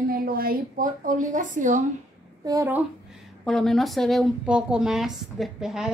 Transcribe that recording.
Tenerlo ahí por obligación, pero por lo menos se ve un poco más despejada.